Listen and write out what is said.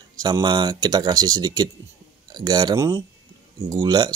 Sama kita kasih sedikit garam, gula.